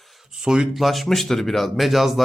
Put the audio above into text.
Soyutlaşmıştır biraz.